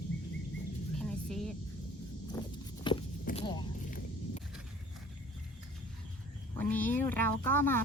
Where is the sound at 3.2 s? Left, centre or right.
Centre.